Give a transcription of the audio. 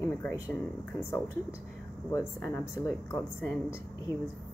Immigration consultant was an absolute godsend. He was